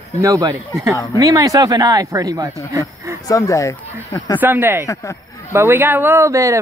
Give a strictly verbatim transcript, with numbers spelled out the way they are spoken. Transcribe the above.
Nobody. Oh, Me, myself, and I, pretty much. Someday. Someday. But we got a little bit of.